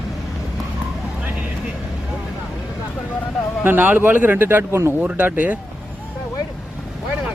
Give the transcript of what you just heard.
4 பாலுக்கு 2 டாட் போடணும், ஒரு டாட்டு.